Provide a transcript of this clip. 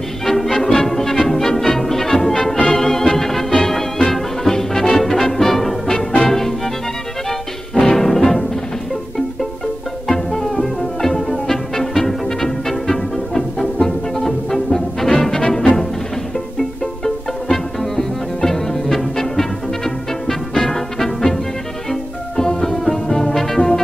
(no speech)